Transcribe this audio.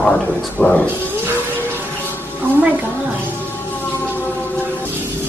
Car to explode. Oh my God.